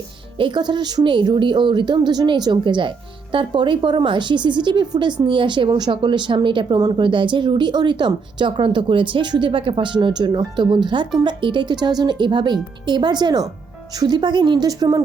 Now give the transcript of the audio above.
এই কথাটা শুনেই রুডি ও রিতম দুজনেই চমকে যায়। তারপরেই পরমা সেই সিসিটিভি ফুটেজ নিয়ে আসে এবং সকলের সামনে এটা প্রমাণ করে দেয় যে রুডি ও রিতম চক্রান্ত করেছে সুদীপাকে ফাঁসানোর জন্য। তো বন্ধুরা, তোমরা এটাই তো চাও যেন এভাবেই এবার যেন সুদীপাকে নির্দোষ প্রমাণ।